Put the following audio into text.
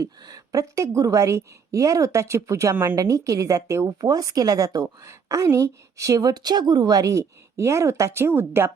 प्रत्येक गुरुवारी या व्रताची पूजा मांडणी केली जाते, उपवास केला जातो आणि शेवटच्या गुरुवारी या व्रताचे उद्यापन.